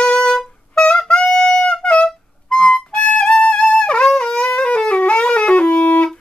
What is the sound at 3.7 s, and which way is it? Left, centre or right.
Music, centre.